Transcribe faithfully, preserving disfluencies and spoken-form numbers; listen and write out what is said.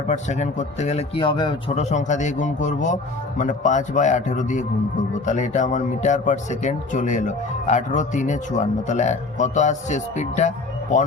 Per second করতে গেলে কি হবে? ছোট সংখ্যা দিয়ে গুণ করব, মানে পাঁচ বাই আঠেরো দিয়ে গুণ করব। তাহলে এটা আমার metre per second চলে এলো। আঠেরো তিনে চুয়ান্ন, তাহলে কত আসছে স্পিডটা?